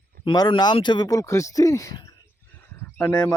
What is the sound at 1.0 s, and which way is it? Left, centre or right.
Speech, left.